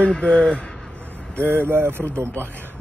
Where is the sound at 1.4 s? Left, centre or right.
Right.